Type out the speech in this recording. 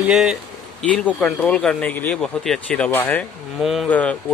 ये ईल को कंट्रोल करने के लिए बहुत ही अच्छी दवा है। मूंग,